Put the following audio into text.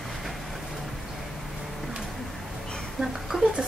なんか区別。